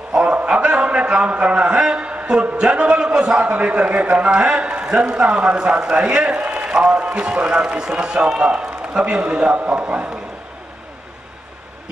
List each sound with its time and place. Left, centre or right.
0.1 s a sound: right
2.5 s a man's voice: centre
3.5 s a man's voice: right
7.6 s a man's voice: centre